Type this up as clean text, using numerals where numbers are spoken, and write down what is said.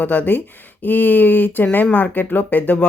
పోతుంది. ఈ చెన్నై మార్కెట్లో పెద్ద.